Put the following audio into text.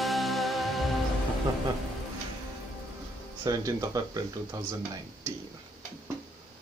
17th of April 2019.